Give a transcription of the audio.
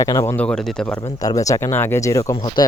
কেনা বন্ধ করে দিতে পারবেন। তার বেচাকেনা আগে যেরকম হতো।